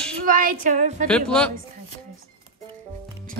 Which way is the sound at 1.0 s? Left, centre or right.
Centre.